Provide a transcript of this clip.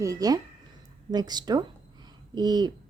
ಹೀಗೆ. ನೆಕ್ಸ್ಟು ಈ.